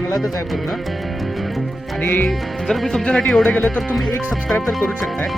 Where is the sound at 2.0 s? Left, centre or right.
Left.